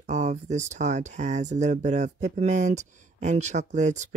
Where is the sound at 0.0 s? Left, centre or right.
Right.